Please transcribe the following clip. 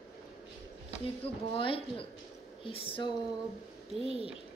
You good boy. Look, he's so big.